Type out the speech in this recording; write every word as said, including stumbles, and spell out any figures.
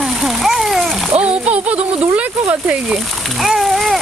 어, 오빠, 오빠 너무 놀랄 것 같아, 애기.